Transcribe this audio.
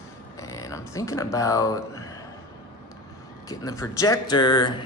And I'm thinking about getting the projector.